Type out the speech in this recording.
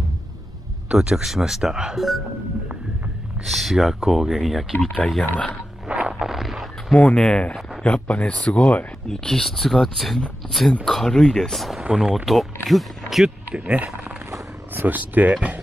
到着しました。志賀高原焼き額山。もうね、やっぱね、すごい。雪質が全然軽いです。この音、キュッキュッってね。そして、